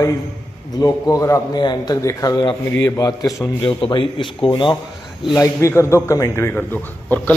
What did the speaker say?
भाई व्लॉग को अगर आपने एंड तक देखा, अगर आप मेरी ये बातें सुन रहे हो तो भाई इसको ना लाइक भी कर दो, कमेंट भी कर दो। और कल।